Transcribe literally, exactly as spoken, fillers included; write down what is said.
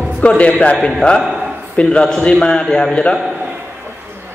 को देवता पिन्ट पिन्ट छुजीमा ध्या बिजर।